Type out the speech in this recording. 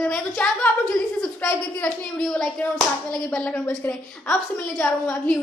तो चैनल को आप लोग जल्दी से सब्सक्राइब करके रख लें, वीडियो को लाइक करें और साथ में लगे bell icon press करें। आपसे मिलने जा रहा हूँ अगली।